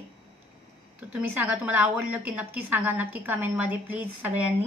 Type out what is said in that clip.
तर तुम्ही सांगा, तुम्हाला आवडलं की नक्की सांगा, नक्की कमेंटमध्ये प्लीज सगळ्यांनी.